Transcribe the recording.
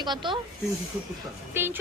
কত? 370 টাকা। 300।